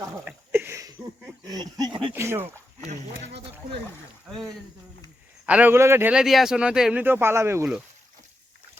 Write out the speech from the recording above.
আরে ওগুলোকে ঢেলে দিয়ে আসো, নয়তো এমনিতেও পালাবে ওগুলো।